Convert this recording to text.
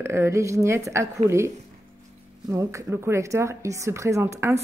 Les vignettes à coller. Donc le collecteur, il se présente ainsi.